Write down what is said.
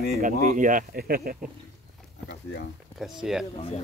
Ganti ya. Makasih ya. Makasih ya.